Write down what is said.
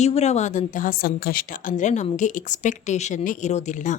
ತೀವ್ರವಾದಂತಹ ಸಂಕಷ್ಟ ಅಂದರೆ ನಮಗೆ ಎಕ್ಸ್ಪೆಕ್ಟೇಷನ್ನೇ ಇರೋದಿಲ್ಲ.